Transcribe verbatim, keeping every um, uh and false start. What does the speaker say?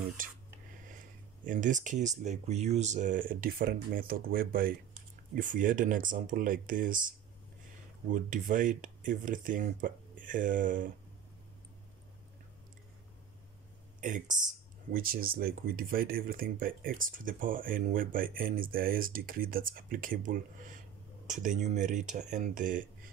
In this case, like we use a, a different method whereby if we had an example like this, we would divide everything by uh, x, which is like we divide everything by x to the power n, whereby n is the highest degree that's applicable to the numerator and the